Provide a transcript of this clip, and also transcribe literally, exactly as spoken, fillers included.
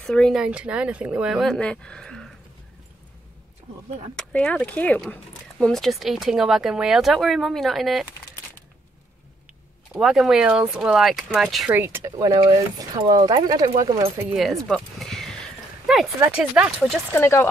Three ninety-nine, I think they were, weren't they? Lovely them. They are, they're cute. Mum's just eating a wagon wheel. Don't worry, Mum, you're not in it. Wagon wheels were like my treat when I was, how old? I haven't had a wagon wheel for years, but... Right, so that is that. We're just going to go